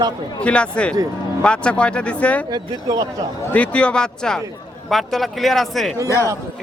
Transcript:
খিল আছে। বাচ্চা কয়টা দিছে? দ্বিতীয় বাচ্চা। দ্বিতীয় বাচ্চা। বাটতলা ক্লিয়ার আছে?